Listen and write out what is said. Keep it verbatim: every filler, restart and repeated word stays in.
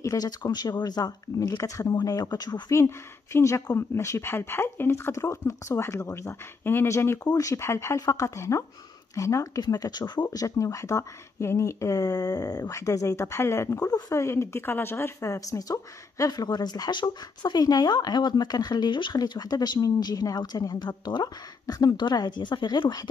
الا جاتكم شي غرزه ملي كتخدموا هنايا وكتشوفوا فين فين جاكم ماشي بحال بحال، يعني تقدروا تنقصوا واحد الغرزه. يعني أنا جاني كلشي بحال بحال، فقط هنا هنا كيف ما كتشوفوا جاتني وحده يعني آه وحده زايدة بحال نقولوا في يعني ال décalage غير في سميتو غير في الغرز الحشو. صافي هنايا عوض ما كنخلي جوج خليت وحده باش من نجي هنا عاوتاني عند هاد الدورة نخدم الدورة عادية. صافي غير وحده.